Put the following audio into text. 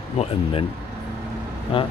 مؤمن.